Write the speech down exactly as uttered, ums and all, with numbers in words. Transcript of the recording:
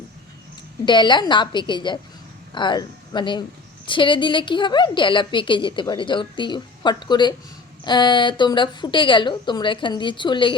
ডেলা না পেকে যায়। আর মানে ছেড়ে দিলে কি হবে, ডেলা পেকে যেতে পারে। যখন ফট করে তোমরা ফুটে গেল, তোমরা এখান দিয়ে চলে।